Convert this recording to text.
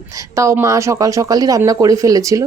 তাও মা সকাল সকালই রান্না করে ফেলেছিল।